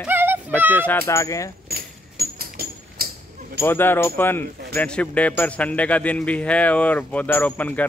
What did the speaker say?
बच्चे साथ आ गए हैं। पौधारोपण फ्रेंडशिप डे पर संडे का दिन भी है और पौधारोपण कर।